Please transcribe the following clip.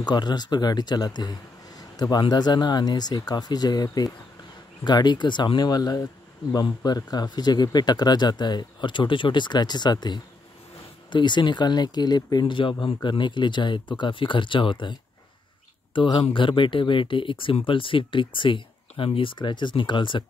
Corners पर गाड़ी चलाते हैं तब अंदाज़ा ना आने से काफ़ी जगह पे गाड़ी के सामने वाला बम्पर काफ़ी जगह पे टकरा जाता है और छोटे छोटे स्क्रैचेस आते हैं। तो इसे निकालने के लिए पेंट जॉब हम करने के लिए जाए तो काफ़ी खर्चा होता है। तो हम घर बैठे बैठे एक सिंपल सी ट्रिक से हम ये स्क्रैचेस निकाल सकते।